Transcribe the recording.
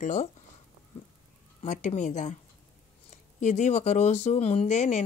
మట్టి మీద. ఇది ఒకరోజు ముందే నేను.